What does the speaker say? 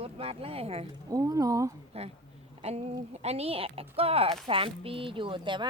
สุดวัดเลยค่ะ โอ้เหรอ ค่ะ อันนี้ก็3 ปีอยู่แต่ว่า